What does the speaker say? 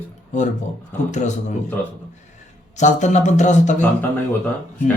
अरे बाप, खूप त्रास होता म्हणजे. खूप त्रास होता. चालताना पण त्रास होता का? चालतानाही होता.